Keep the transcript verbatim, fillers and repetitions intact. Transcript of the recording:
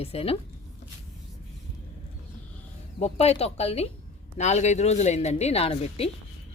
వేసాను. బొప్పాయి తొక్కల్ని నాలుగైదు రోజులైందండి నానబెట్టి.